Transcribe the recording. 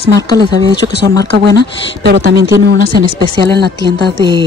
Marcas les había dicho que son marca buena, pero también tienen unas en especial en la tienda de